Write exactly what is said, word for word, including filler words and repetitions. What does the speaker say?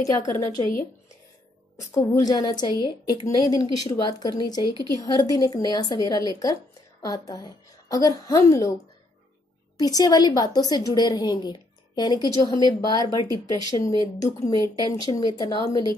क्या करना चाहिए? उसको भूल जाना चाहिए, एक नए दिन की शुरुआत करनी चाहिए, क्योंकि हर दिन एक नया सवेरा लेकर आता है। अगर हम लोग पीछे वाली बातों से जुड़े रहेंगे, यानी कि जो हमें बार बार डिप्रेशन में, दुख में, टेंशन में, तनाव में लेकर।